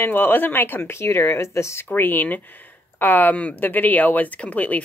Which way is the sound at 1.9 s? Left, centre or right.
Left.